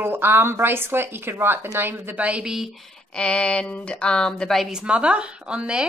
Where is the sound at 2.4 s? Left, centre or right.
Centre.